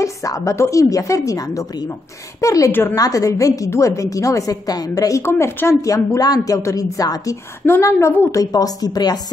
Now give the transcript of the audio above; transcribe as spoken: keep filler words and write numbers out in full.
Sabato in via Ferdinando primo. Per le giornate del ventidue e ventinove settembre i commercianti ambulanti autorizzati non hanno avuto i posti preassegnati.